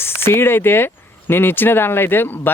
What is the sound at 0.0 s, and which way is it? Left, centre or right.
Speech, left.